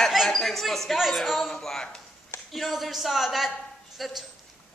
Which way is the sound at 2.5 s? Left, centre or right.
Centre.